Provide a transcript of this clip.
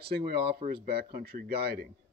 Next thing we offer is backcountry guiding.